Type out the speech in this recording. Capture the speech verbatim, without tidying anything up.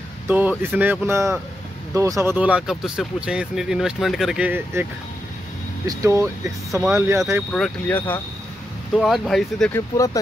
तो इसने अपना दो सवा दो लाख का तुझसे पूछे, इसने इन्वेस्टमेंट करके एक स्टोर एक सामान लिया था, एक प्रोडक्ट लिया था। तो आज भाई से देखे पूरा।